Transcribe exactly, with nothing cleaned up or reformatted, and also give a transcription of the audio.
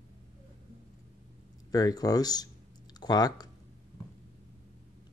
Very close. Quack.